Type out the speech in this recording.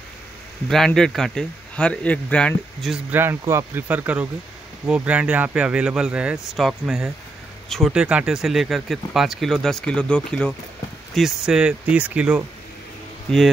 Branded कांटे, हर एक brand, जिस ब्रांड को आप प्रीफर करोगे वो ब्रांड यहाँ पे अवेलेबल रहे, स्टॉक में है। छोटे कांटे से लेकर के 5 kilo, 10 kilo, 2 kilo, 30 से 30 किलो ये।